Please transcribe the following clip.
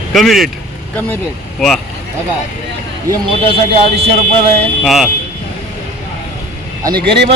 कमी रेट. कमी रेट. वा. बघा, हे मोठ्यासाठी 250 रुपयाला आहे. आणि गरीब.